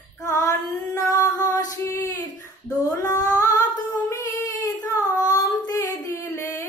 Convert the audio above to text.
কান্না হাসির দোলা তুমি থামতে দিলে।